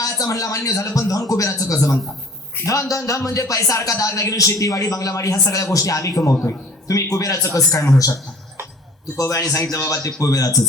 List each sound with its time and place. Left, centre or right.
0.0 s speech: left
9.1 s a man's voice: left